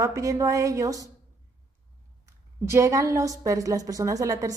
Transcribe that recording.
Pidiendo a ellos, llegan las personas de la tercera.